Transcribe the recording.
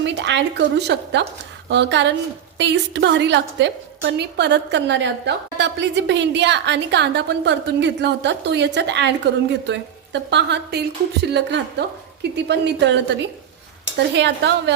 मीठ ॲड करू शकता, कारण टेस्ट भारी लागते. पण मी परत करणार आहे आता. आता आपली जी भेंडी आणि कांदा पण परतून घेतला होता तो याच्यात ॲड करून घेतोय. तर पहा, तेल खूप शिल्लक राहतं किती पण नितळलं तरी. तर हे आता.